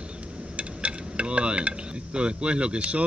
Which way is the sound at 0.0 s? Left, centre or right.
Right.